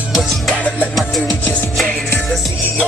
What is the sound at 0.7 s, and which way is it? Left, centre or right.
Music, left.